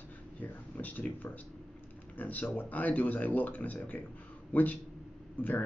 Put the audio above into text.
here, which to do first. And so what I do is I look and I say, okay, which variable